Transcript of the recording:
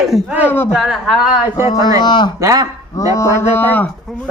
তোর হাওয়া আছে কোনে? হ্যাঁ, দেখ।